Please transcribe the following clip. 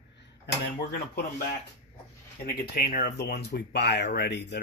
And then we're going to put them back in a container of the ones we buy already that